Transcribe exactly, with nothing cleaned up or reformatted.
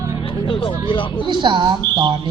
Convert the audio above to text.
ที่สามตอนนี้